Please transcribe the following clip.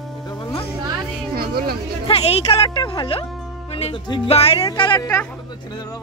হ্যাঁ, বললাম। হ্যাঁ, এই কালারটা ভালো, মানে বাইরের কালারটা।